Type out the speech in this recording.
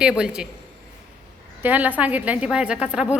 टेबलचे. त्यांना सांगितलं आणि ती बाहेरचा कचरा भरून.